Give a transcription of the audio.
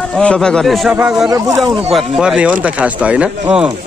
सफा गर्ने, सफा गरेर बुझाउनु पर्ने हो नि त खास त, होइन?